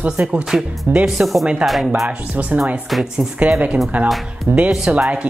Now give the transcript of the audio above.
Se você curtiu, deixe seu comentário aí embaixo. Se você não é inscrito, se inscreve aqui no canal, deixe seu like.